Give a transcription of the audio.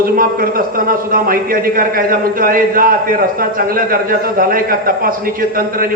मोजमाप करत असताना सुद्धा माहिती अधिकार कायदा म्हणतो, अरे जा, ते रस्ता चांगल्या दर्जाचा झालाय का, तपासणीचे तंत्र.